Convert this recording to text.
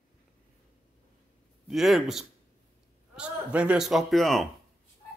Diego, vem ver o escorpião.